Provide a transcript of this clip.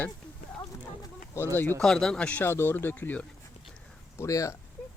Orada yukarıdan aşağı doğru dökülüyor. Buraya.